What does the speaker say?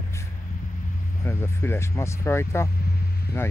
Van ez a füles maszk rajta. Nagyon.